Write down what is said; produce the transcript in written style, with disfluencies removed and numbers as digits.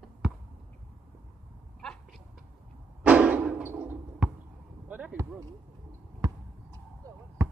Oh, that is brother.